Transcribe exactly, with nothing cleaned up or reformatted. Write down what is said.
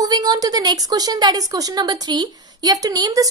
Moving on to the next question, that is question number three. You have to name the